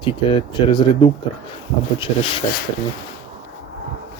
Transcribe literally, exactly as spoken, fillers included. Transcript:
Тільки через редуктор або через шестерню.